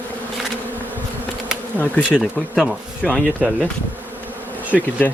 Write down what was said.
Ha, köşeye de koy. Tamam. Şu an yeterli. Şu şekilde.